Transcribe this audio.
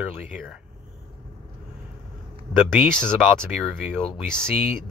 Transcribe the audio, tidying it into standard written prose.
Clearly here. The beast is about to be revealed. We see